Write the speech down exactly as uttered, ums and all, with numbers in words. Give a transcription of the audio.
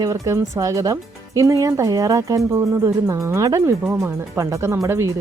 ഏവർക്കും സ്വാഗതം. ഇന്ന് ഞാൻ തയ്യാറാക്കാൻ പോകുന്നത് ഒരു നാടൻ വിഭവമാണ്. പണ്ടൊക്കെ നമ്മുടെ വീട്.